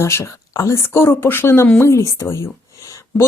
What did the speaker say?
Наших, але скоро пошли нам милість Твою, бо